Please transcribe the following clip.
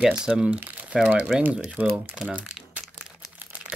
Get some ferrite rings, which we're gonna